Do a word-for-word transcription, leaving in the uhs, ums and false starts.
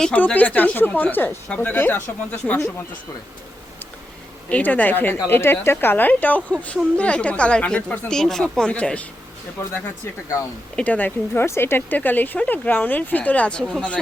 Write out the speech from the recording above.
এই two piece তিনশো পঞ্চাশ। সব জায়গায় চারশো পঞ্চাশ, পাঁচশো পঞ্চাশ করে। এটা দেখেন, এটা একটা কালার, এটাও খুব সুন্দর একটা কালার কিন্তু তিনশো পঞ্চাশ। এরপর দেখাচ্ছি একটা গাউন। এটা দেখেন ভিউয়ার্স, এটা একটা কালেকশন, এটা গ্রাউন্ডের ভিতরে আছে, খুব।